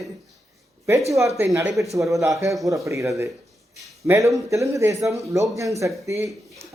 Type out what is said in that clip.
பேச்சுவார்த்தை நடைபெற்று வருவதாக கூறப்படுகிறது. மேலும் தெலுங்கு தேசம், லோக்ஜன் சக்தி,